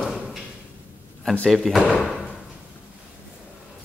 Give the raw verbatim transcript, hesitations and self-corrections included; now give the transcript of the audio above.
And safety handle.